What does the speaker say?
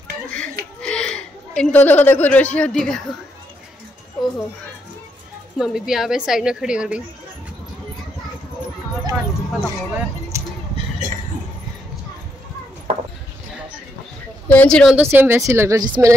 इन दोनों को देखो, रोशी और दिव्या को। ओहो, मम्मी भी यहाँ पे साइड में खड़ी हो गई। खत्म हो गया। चिरौन तो सेम वैसे ही लग रहा है जिसमें मैंने।